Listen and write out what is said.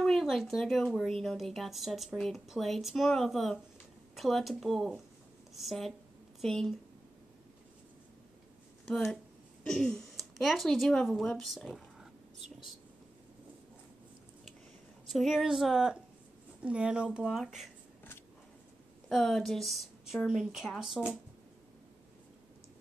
Really like Lego where, you know, they got sets for you to play. It's more of a collectible set thing. But they actually do have a website. So here's a Nanoblock, this German castle.